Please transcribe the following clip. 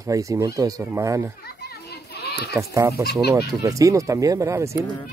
Fallecimiento de su hermana. Acá está pues uno de tus vecinos también, ¿verdad, vecino?